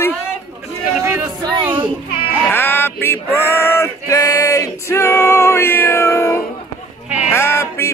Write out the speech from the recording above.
It's gonna be the song. Happy birthday to you. Happy